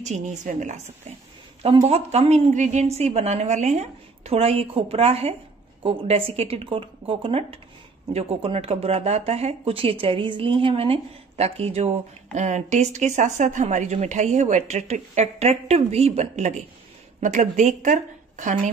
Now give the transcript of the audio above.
चीनी इसमें मिला सकते हैं। तो हम बहुत कम इंग्रेडिएंट से ही बनाने वाले हैं। थोड़ा ये खोपरा है, डेसिकेटेड कोकोनट, जो कोकोनट का बुरादा आता है। कुछ ये चेरीज ली हैं मैंने, ताकि जो टेस्ट के साथ साथ हमारी जो मिठाई है वो अट्रैक्टिव भी लगे, मतलब देखकर खाने।